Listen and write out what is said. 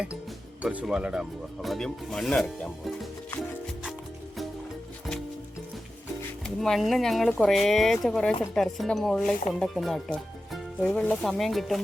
കുറച്ച് വളമിടാൻ പോവാ. ആദ്യം മണ്ണ് ഇറക്കാൻ പോവാ. ഈ മണ്ണ് ഞങ്ങൾ കുറേശ്ശെ കുറേശ്ശെ ടെറസിന്റെ മുകളിലേക്ക് കൊണ്ടുവെക്കുന്ന കേട്ടോ. ഒഴിവുള്ള സമയം കിട്ടുമ്പോൾ.